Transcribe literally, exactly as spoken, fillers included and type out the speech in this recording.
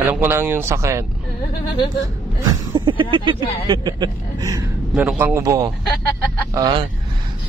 Alam ko na ang yung sakit. Wala ka dyan. Meron kang ubo. Ah.